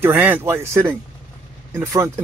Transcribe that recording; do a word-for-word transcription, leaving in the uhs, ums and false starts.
Your hand while you're sitting in the front.